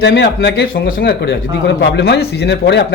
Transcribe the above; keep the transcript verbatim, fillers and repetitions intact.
টাইমে আপনাকে সঙ্গে সঙ্গে করে দেওয়া, যদি কোনো প্রবলেম হয় সিজনের পরে। আপনাকে।